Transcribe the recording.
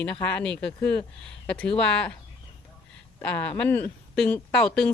นะคะ อันนี้ก็คือก็ถือว่า มันตึงเต้าตึง